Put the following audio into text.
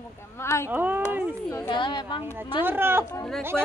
Ay, Ay, sí, cada vez más. Churro.